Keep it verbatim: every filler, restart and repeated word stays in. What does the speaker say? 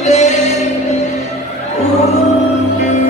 Ooh.